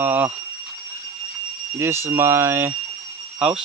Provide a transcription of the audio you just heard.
This is my house.